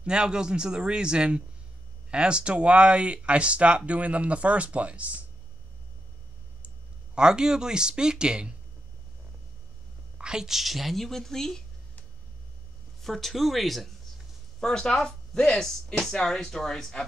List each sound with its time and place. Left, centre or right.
0.0 s speech: centre
7.2 s speech: centre
10.1 s a woman's voice: centre
13.0 s a woman's voice: centre
14.6 s speech: centre